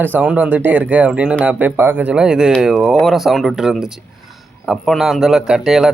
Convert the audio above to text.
Sound வந்துகிட்டே இருக்குது அப்படின்னு நான் போய் பார்க்க சொல்ல இது ஓவராக சவுண்டு விட்டு இருந்துச்சு. அப்போ நான் அதில் கட்டையெல்லாம்.